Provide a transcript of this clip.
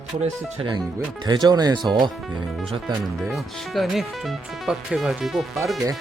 토레스 차량이고요. 대전에서 오셨다는데요. 시간이 좀 촉박해가지고 빠르게